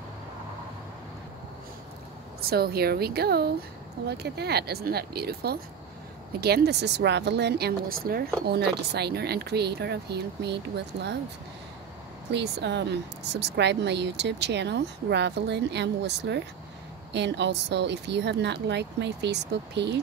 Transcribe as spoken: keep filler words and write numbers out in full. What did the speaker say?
So here we go. Look at that. Isn't that beautiful? Again, this is Rovelyn M. Whistler, owner, designer, and creator of Handmade with Love. Please um, subscribe my YouTube channel, Rovelyn M. Whistler. And also, if you have not liked my Facebook page,